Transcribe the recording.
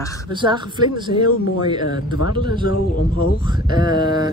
We zagen vlinders heel mooi dwarrelen zo omhoog.